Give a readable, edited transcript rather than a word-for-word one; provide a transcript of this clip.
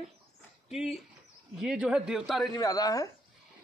कि ये जो है देवता रेंज में आता है।